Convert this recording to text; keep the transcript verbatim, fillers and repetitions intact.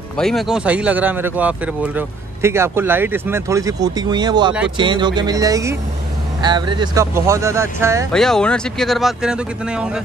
वही मैं कहूँ सही लग रहा है मेरे को, आप फिर बोल रहे हो। ठीक है, आपको लाइट इसमें थोड़ी सी फूटी हुई है, वो आपको चेंज होके मिल जाएगी। एवरेज इसका बहुत ज़्यादा अच्छा है। भैया ओनरशिप की अगर बात करें तो कितने होंगे?